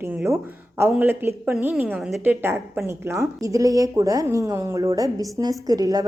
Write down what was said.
அவங்கள கிளிக் பண்ணி நீங்கள் வந்துட்டு டேக் பண்ணிக்கலாம். இதுலேயே கூட நீங்கள் உங்களோட பிஸ்னஸ்க்கு.